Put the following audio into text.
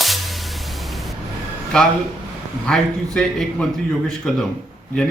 काल महायुतीचे एक मंत्री योगेश कदम यांनी.